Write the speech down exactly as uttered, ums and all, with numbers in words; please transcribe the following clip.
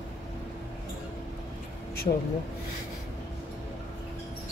إن شاء الله.